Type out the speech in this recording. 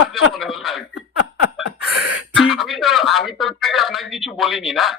মনে হলো আর কি। ঠিক। আমি তো আপনাকে কিছু বলিনি না।